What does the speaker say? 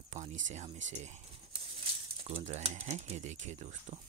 पानी से हम इसे गूंद रहे हैं। ये देखिए दोस्तों।